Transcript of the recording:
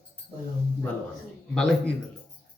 బలవంతులు, బలహీనులు.